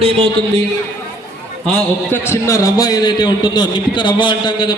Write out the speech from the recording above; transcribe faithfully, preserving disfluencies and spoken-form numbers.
ఏమవుతుంది? ఆ ఒక్క చిన్న రవ్వ ఏదైతే ఉంటుందో, నిప్పుక రవ్వ అంటాం కదా.